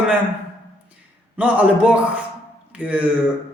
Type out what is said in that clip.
Ну, але Бог.